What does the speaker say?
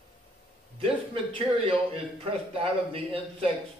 This material is pressed out of the insect's